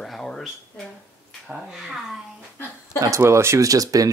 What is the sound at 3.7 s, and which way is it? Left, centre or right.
Speech, right.